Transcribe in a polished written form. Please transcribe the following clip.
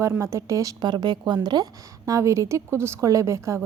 ಮತ್ತು ಟೇಸ್ಟ್ ಬರಬೇಕು ಅಂದರೆ ನಾವು ಈ ರೀತಿ ಕುದಿಸ್ಕೊಳ್ಳೇಬೇಕಾಗುತ್ತೆ.